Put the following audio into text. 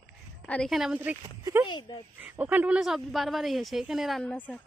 আর এখানে আমাদের ওখানটা মনে হয় সব বারবারই হয়েছে, এখানে রান্না স্যার।